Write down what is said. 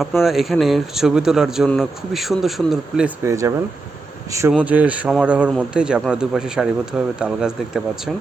আপনারা এখানে ছবি তোলার জন্য খুবই সুন্দর সুন্দর প্লেস পেয়ে যাবেন। সমুদ্রের সমারোহের মধ্যে যে আপনারা দুপাশে সারিবদ্ধভাবে তাল গাছ দেখতে পাচ্ছেন।